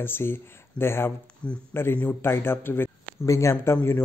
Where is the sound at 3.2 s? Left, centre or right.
Left.